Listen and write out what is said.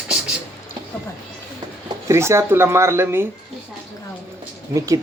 त्रिशा, तुला मारलं मी. मी किती.